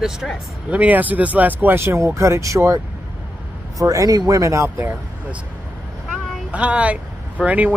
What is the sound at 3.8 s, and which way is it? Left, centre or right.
Speech, right.